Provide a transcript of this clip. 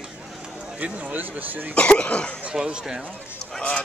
Didn't Elizabeth City close down?